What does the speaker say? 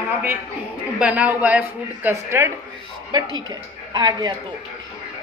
यहाँ भी बना हुआ है fruit custard, but ठीक है आ गया तो।